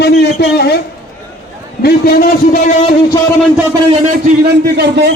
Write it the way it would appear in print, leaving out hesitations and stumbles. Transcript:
येतो आहे. मी त्यांना सुद्धा या विचार मंचाकडे येण्याची विनंती करतो.